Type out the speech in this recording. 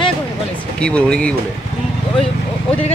হ্যাঁ, বলেছে। কি বলে উনি, কি বলে? ওদের।